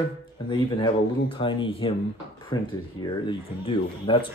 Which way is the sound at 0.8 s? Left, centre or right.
Centre.